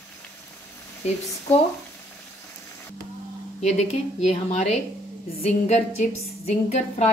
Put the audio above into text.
Chips को। ये देखें, ये हमारे zinger chips, zinger fry.